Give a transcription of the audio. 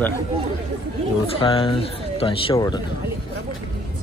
的，有穿短袖的。